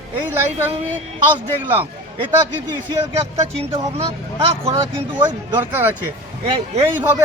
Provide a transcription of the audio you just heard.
এই লাইট আমি ফার্স্ট দেখলাম। এটা কিন্তু ইসিএলকে একটা চিন্তা ভাবনা করার কিন্তু ওই দরকার আছে। এইভাবে।